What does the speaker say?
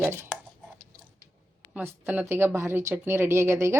ರೀ. ಮಸ್ತನತ್ ಈಗ ಭಾರಿ ಚಟ್ನಿ ರೆಡಿ ಆಗ್ಯದ ಈಗ.